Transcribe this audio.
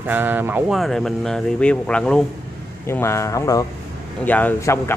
Mẫu á, rồi mình review một lần luôn, nhưng mà không được. Giờ xong cặp.